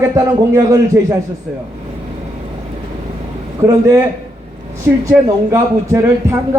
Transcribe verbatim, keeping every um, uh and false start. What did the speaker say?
하겠다는 공약을 제시하셨어요. 그런데 실제 농가 부채를 탕감